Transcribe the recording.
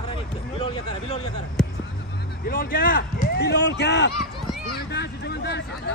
Bilolga qara, Bilolga qara. Bilolga! Bilolga!